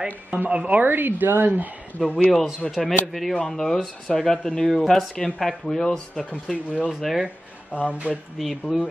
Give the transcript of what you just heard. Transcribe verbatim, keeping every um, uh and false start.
Um, I've already done the wheels, which I made a video on those. So I got the new Tusk Impact wheels, the complete wheels there, um, with the blue.